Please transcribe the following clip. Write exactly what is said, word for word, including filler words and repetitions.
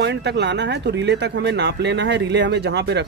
Point तक लाना है तो रिले तक हमें नाप लेना है। रिले हमें जहाँ पे रख।